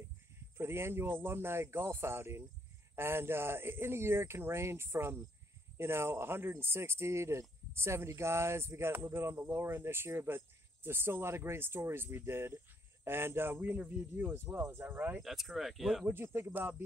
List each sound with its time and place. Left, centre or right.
0.6 s speech: right
15.2 s speech: centre
16.3 s speech: right